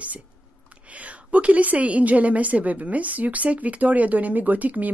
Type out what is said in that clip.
Bu kiliseyi inceleme sebebimiz yüksek Victoria dönemi gotik.